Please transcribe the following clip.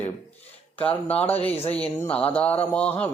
கர்நாடக இசையின் ஆதாரமாக.